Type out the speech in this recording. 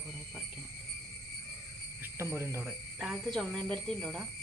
കുറേ പറിക്കണം. ഇഷ്ടം പോലെ ഉണ്ട് അവിടെ. താഴത്ത് ചുമന്നമ്പരത്തി ഉണ്ടോടാ?